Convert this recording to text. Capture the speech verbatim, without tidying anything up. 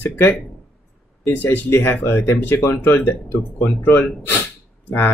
Circuit. It actually have a temperature control that to control uh,